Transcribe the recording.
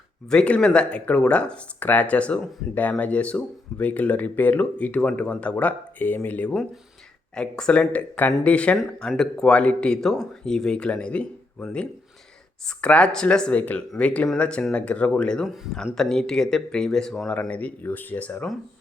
Vehicle మీద ఎక్కడ కూడా స్క్రాచెస్, డ్యామేజెస్, వెహికల్లో రిపేర్లు ఇటువంటివంతా కూడా ఏమీ లేవు. Excellent condition and క్వాలిటీతో ఈ వెహికల్ అనేది ఉంది. Scratchless vehicle. Vehicle మీద చిన్న గిర్ర కూడా లేదు. అంత నీట్గా అయితే ప్రీవియస్ ఓనర్ అనేది యూస్ చేశారు.